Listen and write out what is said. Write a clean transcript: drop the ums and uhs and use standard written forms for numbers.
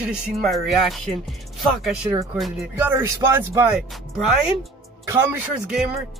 Should have seen my reaction. Fuck, I should have recorded it. We got a response by Brian, Comedy Shorts Gamer,